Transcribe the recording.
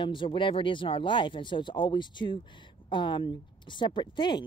or whatever it is in our life. And so it's always two separate things.